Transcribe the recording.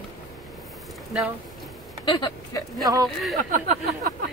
No. No.